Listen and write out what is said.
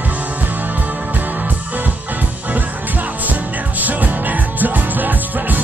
The cops are now showing their dogs that's fresh.